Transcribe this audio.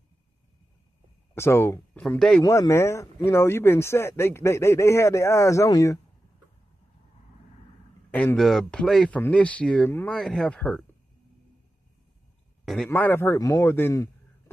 So from day one, man, you know, you've been set. They had their eyes on you. And the play from this year might have hurt. And it might have hurt more than